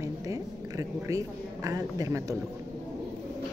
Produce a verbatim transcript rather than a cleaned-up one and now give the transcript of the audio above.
Recurrir al dermatólogo.